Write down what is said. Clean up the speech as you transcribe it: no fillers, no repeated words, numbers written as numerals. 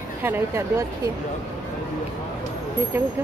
Thaij lawv cov duab thiab. Coob kawg.